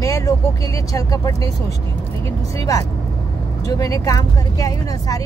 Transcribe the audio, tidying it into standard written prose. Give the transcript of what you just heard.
मैं लोगों के लिए छल कपट नहीं सोचती हूँ। लेकिन दूसरी बात, जो मैंने काम करके आई हूँ ना, सारी।